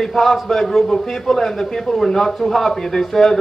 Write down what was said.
They passed by a group of people, and the people were not too happy. They said,